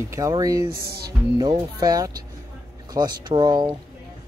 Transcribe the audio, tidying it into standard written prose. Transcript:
Calories, no fat, cholesterol.